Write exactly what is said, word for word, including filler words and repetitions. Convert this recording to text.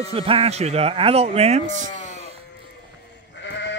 To the pasture, the adult rams.